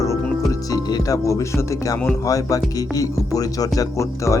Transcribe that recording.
রোপণ করেছি এটা ভবিষ্যতে কেমন হয় বা কী কী পরিচর্যা করতে হয়।